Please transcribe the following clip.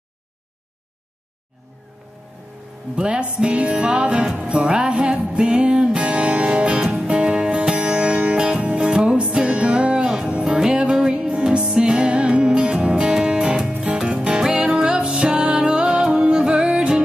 Bless me, Father, for I have been poster girl for every sin. Ran roughshod on the Virgin.